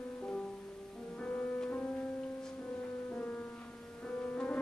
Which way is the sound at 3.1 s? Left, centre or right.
Left.